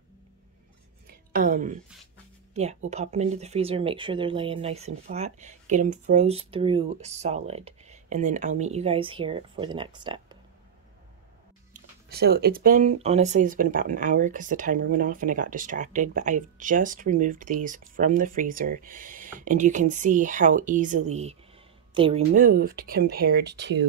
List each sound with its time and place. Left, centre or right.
1.3 s a woman's voice: right
11.7 s speech: right